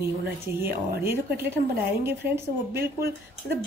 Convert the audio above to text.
नहीं होना चाहिए। और ये जो कटलेट हम बनाएंगे फ्रेंड्स वो बिल्कुल मतलब।